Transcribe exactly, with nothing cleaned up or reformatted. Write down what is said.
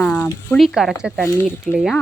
புளி கரைச்ச தண்ணி இருக்கு இல்லையா?